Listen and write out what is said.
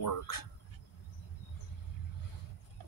Work.